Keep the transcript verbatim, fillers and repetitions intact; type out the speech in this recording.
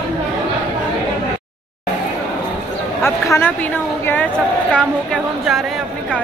अब खाना पीना हो गया है, सब काम हो गया, हम जा रहे हैं अपने कार।